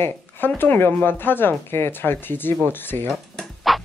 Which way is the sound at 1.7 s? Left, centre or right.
Left.